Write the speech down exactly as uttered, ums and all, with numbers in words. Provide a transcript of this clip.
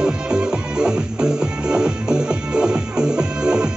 (no speech)